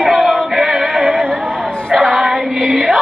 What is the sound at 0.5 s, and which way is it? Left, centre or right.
Synthetic singing, centre.